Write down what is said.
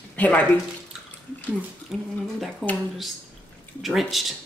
It might be. That corn just drenched.